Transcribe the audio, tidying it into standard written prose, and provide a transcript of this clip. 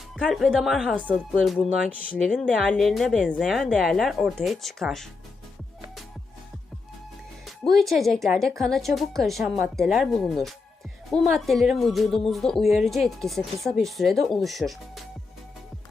Kalp ve damar hastalıkları bulunan kişilerin değerlerine benzeyen değerler ortaya çıkar. Bu içeceklerde kana çabuk karışan maddeler bulunur. Bu maddelerin vücudumuzda uyarıcı etkisi kısa bir sürede oluşur.